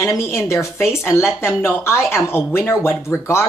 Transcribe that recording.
Enemy in their face and let them know I am a winner, regardless.